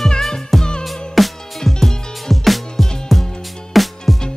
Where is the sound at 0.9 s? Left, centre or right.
Centre.